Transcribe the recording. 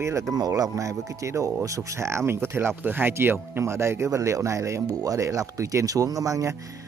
Là cái mẫu lọc này với cái chế độ sục xả mình có thể lọc từ hai chiều, nhưng mà ở đây cái vật liệu này là em bủa để lọc từ trên xuống các bác nhé.